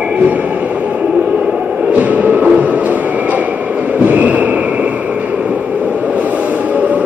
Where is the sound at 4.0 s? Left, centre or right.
Right.